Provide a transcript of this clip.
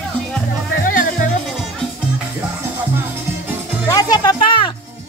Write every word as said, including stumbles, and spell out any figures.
Gracias, papá.